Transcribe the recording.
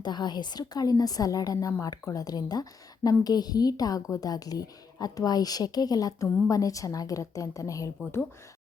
ಅಂತಹ ಹೆಸರು ಕಾಳಿನ ಸಲಾಡನ್ನು ಮಾಡ್ಕೊಳ್ಳೋದ್ರಿಂದ ನಮಗೆ ಹೀಟ್ ಆಗೋದಾಗಲಿ ಅಥವಾ ಈ ಸೆಕೆಗೆಲ್ಲ ತುಂಬಾ ಚೆನ್ನಾಗಿರುತ್ತೆ ಅಂತಲೇ ಹೇಳ್ಬೋದು.